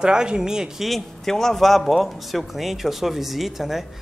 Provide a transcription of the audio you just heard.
Atrás de mim aqui tem um lavabo, ó, o seu cliente, a sua visita, né?